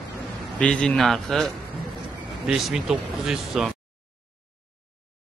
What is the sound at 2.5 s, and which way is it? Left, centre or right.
Speech, centre.